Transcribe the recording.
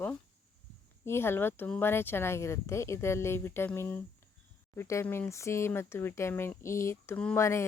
ಈ ಹಲ್ವ ತುಂಬಾ ಚೆನ್ನಾಗಿರುತ್ತೆ. ಇದರಲ್ಲಿ ವಿಟಮಿನ್ ಸಿ ಮತ್ತು ವಿಟಮಿನ್ ಇ ತುಂಬಾ.